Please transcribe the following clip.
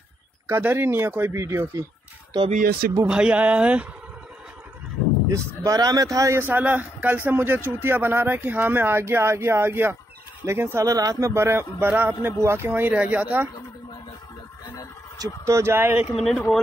कदर ही नहीं है कोई वीडियो की। तो अभी ये सिब्बू भाई आया है, इस बरा में था ये साला, कल से मुझे चूतिया बना रहा है कि हाँ मैं आ गया आ गया आ गया, लेकिन साला रात में बरा अपने बुआ के वहीं रह गया था। चुप तो जाए एक मिनट बोल।